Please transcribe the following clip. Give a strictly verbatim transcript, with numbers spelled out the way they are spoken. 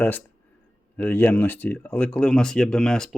Тест ємності. Але коли в нас є B M S.